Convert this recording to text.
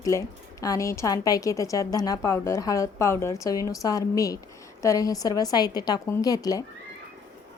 आणि छानपैकी त्याच्यात धना पावडर, हळद पावडर, चवीनुसार मीठ, तर हे सर्व साहित्य टाकून घेतलं आहे.